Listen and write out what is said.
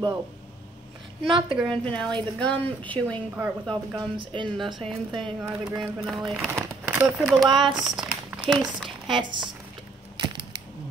Well, not the grand finale, the gum chewing part with all the gums in the same thing are the grand finale. But for the last taste test.